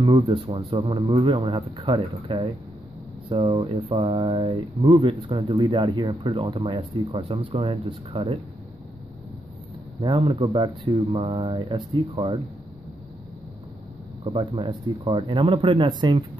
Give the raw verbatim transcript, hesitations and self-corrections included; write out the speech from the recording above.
Move this one. So if I'm gonna move it, I'm gonna have to cut it, okay? So if I move it, it's gonna delete it out of here and put it onto my S D card. So I'm just going ahead and just cut it. Now I'm gonna go back to my S D card. Go back to my S D card, and I'm gonna put it in that same